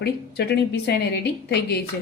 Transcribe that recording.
આપણી ચટણી પીસાઈને રેડી થઈ ગઈ છે.